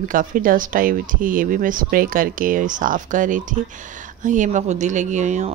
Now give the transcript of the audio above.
काफ़ी डस्ट आई हुई थी, ये भी मैं स्प्रे करके साफ़ कर रही थी। ये मैं खुद ही लगी हुई हूँ।